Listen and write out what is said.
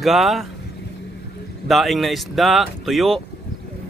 Daing na isda, tuyo.